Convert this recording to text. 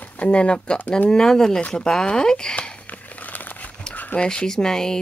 And then I've got another little bag where she's made